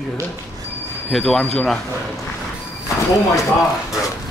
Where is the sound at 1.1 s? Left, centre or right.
Centre.